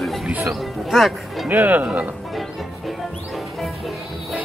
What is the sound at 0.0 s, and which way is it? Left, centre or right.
Music, centre.